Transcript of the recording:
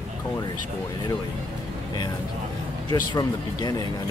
Culinary school in Italy. And just from the beginning, I